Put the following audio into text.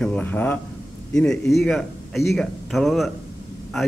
Lahaa inay iyaga talada.